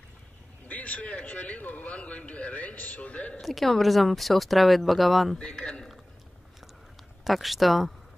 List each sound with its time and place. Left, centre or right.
0.7 s a man's voice: left
3.3 s speech: centre
5.4 s a man's voice: centre
7.2 s speech: centre